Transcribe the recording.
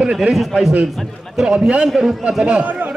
धेरै चिज पाइसकेको छु। तर अभियानका रूपमा जब।